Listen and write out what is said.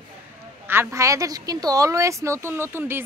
আর ভাইয়াদের কিন্তু অলওয়েজ নতুন নতুন।